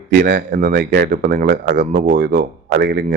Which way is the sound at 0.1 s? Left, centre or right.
Right.